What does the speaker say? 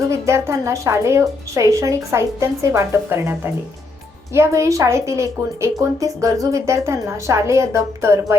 विद्यार्थ्यांना शालेय शैक्षणिक साहित्यांचे वाटप करण्यात आले. यावेळी शाळेतील एकूण 29 गरजू विद्यार्थ्यांना शालेय दप्तर.